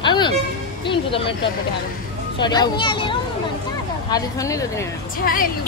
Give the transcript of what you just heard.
आउनु के हुन्छ त मेरो चटपटी खानु? सरी, आऊ। खाली छ नि त तिनीहरू।